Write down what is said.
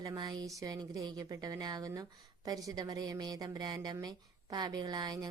ഫലമായി ഈശോ അനുഗ്രഹിക്കപ്പെട്ടവനാകുന്നു. പരിശുദ്ധ മറിയമേ, തമ്പുരാന്റെ അമ്മേ, പാപികളായ